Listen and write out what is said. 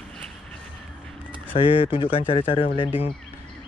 Saya tunjukkan cara-cara landing.